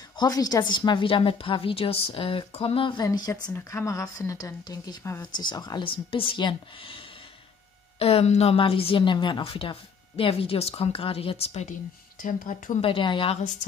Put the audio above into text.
Hoffe ich, dass ich mal wieder mit ein paar Videos komme. Wenn ich jetzt eine Kamera finde, dann denke ich mal, wird sich auch alles ein bisschen normalisieren. Dann werden auch wieder mehr Videos kommen, gerade jetzt bei den Temperaturen, bei der Jahreszeit.